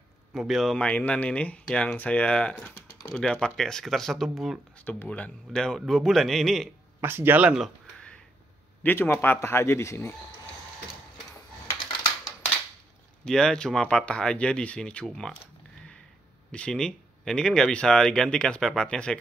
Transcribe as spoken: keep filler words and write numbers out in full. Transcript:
Mobil mainan ini yang saya udah pakai sekitar satu, bul satu bulan, udah dua bulan ya, ini masih jalan loh. Dia cuma patah aja di sini. Dia cuma patah aja di sini, cuma di sini. Nah, ini kan nggak bisa digantikan spare partnya. Saya